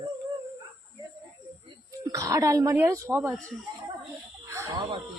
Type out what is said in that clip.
খাট, আলমারি আর সব আছে।